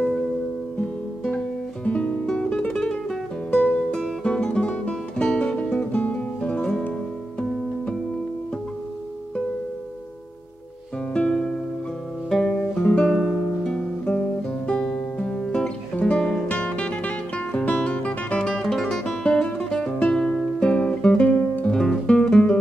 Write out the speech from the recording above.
(no speech)